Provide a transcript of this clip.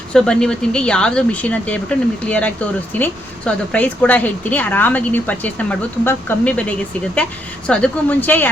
So ಬನ್ನಿ, ಇವತ್ತು ನಿಮಗೆ ಯಾವುದು ಮಿಷಿನ್ ಅಂತ ಹೇಳ್ಬಿಟ್ಟು ನಿಮಗೆ ಕ್ಲಿಯರಾಗಿ ತೋರಿಸ್ತೀನಿ. ಸೊ ಅದು ಪ್ರೈಸ್ ಕೂಡ ಹೇಳ್ತೀನಿ. ಆರಾಮಾಗಿ ನೀವು ಪರ್ಚೇಸ್ನ ಮಾಡ್ಬೋದು, ತುಂಬ ಕಮ್ಮಿ ಬೆಲೆಗೆ ಸಿಗುತ್ತೆ. ಸೊ ಅದಕ್ಕೂ ಮುಂಚೆ.